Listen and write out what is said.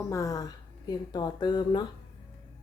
มาเรียงต่อเติมเนาะ